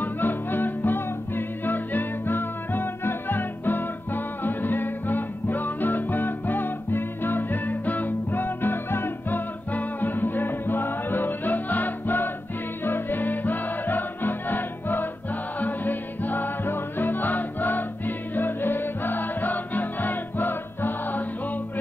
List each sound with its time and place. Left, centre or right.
0.0 s music: left